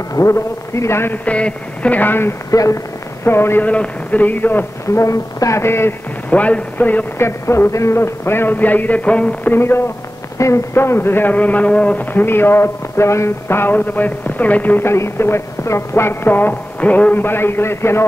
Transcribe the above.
Agudo, sibilante, semejante al sonido de los grillos montaces o al sonido que producen los frenos de aire comprimido. Entonces, hermanos míos, levantaos de vuestro lecho y salid de vuestro cuarto, rumbo a la iglesia, no.